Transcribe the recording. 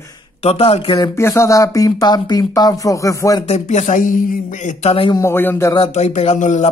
Total, que le empiezo a dar pim pam, pim pam, flojo y fuerte, empieza ahí, están ahí un mogollón de rato ahí pegándole la